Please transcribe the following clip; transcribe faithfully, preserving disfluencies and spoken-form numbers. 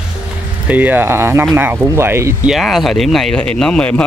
Thì à, năm nào cũng vậy, giá ở thời điểm này thì nó mềm hơn.